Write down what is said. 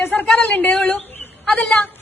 സർക്കാരല്ലേ ഉണ്ടായുള്ളൂ. അതല്ല.